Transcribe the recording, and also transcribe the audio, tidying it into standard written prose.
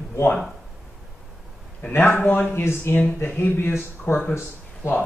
One. And that one is in the habeas corpus clause.